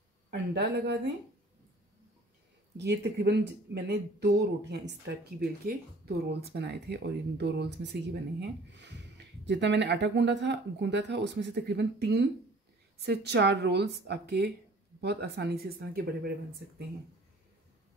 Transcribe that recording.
अंडा लगा दें। ये तकरीबन मैंने 2 रोटियां इस टाइप की बेल के 2 रोल्स बनाए थे और इन 2 रोल्स में से ये बने हैं। जितना मैंने आटा गूंदा था उसमें से तकरीबन 3 से 4 रोल्स आपके बहुत आसानी से इस तरह के बड़े बड़े बन सकते हैं।